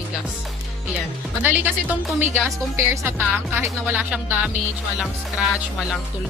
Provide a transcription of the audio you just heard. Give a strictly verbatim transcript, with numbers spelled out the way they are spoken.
Tumigas. Ayan. Madali kasi itong tumigas compare sa tank kahit na wala siyang damage, walang scratch, walang